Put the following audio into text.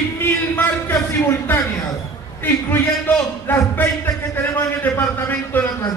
1000 marchas simultáneas, incluyendo las 20 que tenemos en el departamento del Atlántico.